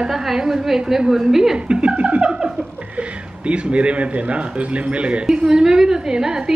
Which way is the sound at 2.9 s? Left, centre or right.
Right.